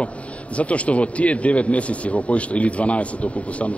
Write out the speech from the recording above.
Затоа што во тие 9 месеци во кои што, или 12, доколку станува